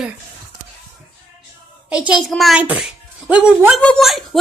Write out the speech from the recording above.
Hey, Chase, come on. Wait, what?